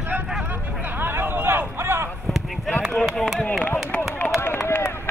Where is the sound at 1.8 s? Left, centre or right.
Right.